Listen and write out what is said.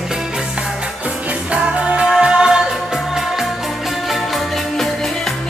Empezaba a conquistar, convirtiéndote en mi enemigo.